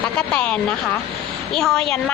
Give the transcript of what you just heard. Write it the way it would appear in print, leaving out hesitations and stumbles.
ตั๊กแตนนะคะ ยี่ห้อยัน